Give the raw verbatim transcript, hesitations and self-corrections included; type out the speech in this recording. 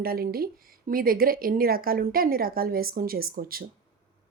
ఉండాలండి. మీ దగ్గర ఎన్ని రకాలు ఉంటే అన్ని రకాలు వేసుకొని చేసుకోవచ్చు.